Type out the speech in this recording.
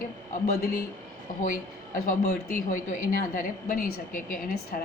કે બદલી હોય અથવા બઢતી હોય તો એના આધારે બની શકે કે એને સ્થળાંતર.